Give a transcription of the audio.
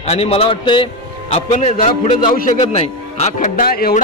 आणि मला वाटतंय आपण जरा पुढे जाऊ शकत नाही. हा खड्डा एवढा.